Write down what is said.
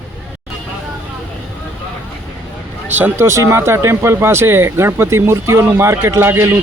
સંતોષી માતા ટેમ્પલ પાસે ગણપતિ મૂર્તિઓનું માર્કેટ લાગેલું.